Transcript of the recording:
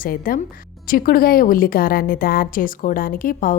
చేద్దాం. చిక్కుడుగాయ ఉల్లికారాన్ని తయారు చేసుకోవడానికి పావు